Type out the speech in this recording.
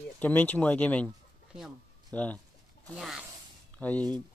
ចាំមីងឈ្មោះអីគេមីង? ខ្ញុំ បាទ ញ៉ាត។ ហើយ។